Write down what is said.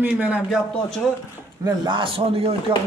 Men ham gapni ochig'i, mana Lason degan ukam.